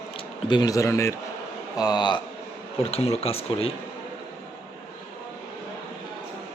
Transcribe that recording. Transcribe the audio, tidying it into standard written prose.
বিভিন্ন ধরনের পরীক্ষামূলক কাজ করি।